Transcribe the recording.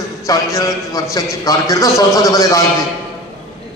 40 वर्षाची कारकीर्द संसदेमध्ये गाजली.